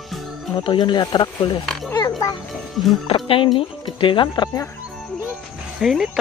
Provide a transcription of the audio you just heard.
Mau Toyon lihat truk boleh. Truknya ini gede kan truknya? Nah, ini.